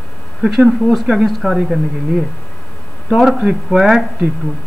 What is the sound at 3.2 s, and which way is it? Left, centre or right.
Speech, centre.